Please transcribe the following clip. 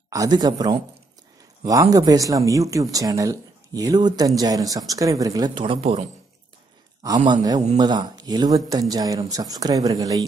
அதுக்கப்புறம் வாங்க பேசலாம் யூடியூப் சேனல் 75,000 சப்ஸ்கிரைபர்களை தொட போகிறோம். ஆமாங்க, உண்மைதான். 75,000 சப்ஸ்கிரைபர்களை.